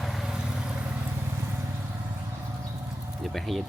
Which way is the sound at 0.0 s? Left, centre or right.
Centre.